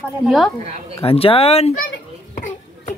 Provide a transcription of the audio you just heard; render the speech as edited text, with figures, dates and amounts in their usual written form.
यो। कंचन।